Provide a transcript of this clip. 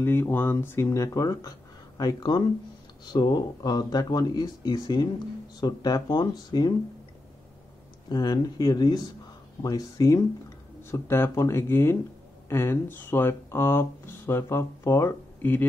Only one SIM network icon, so that one is eSIM. So tap on SIM and here is my SIM. So tap on again and swipe up for erase.